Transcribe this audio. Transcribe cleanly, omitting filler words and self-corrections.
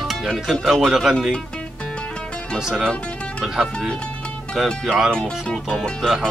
يعني كنت أول أغني مثلا بالحفلة، كان في عالم مبسوطة ومرتاحة.